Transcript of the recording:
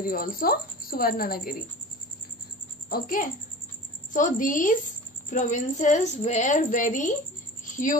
Also Suvarnanagari. Okay, so these provinces were very huge.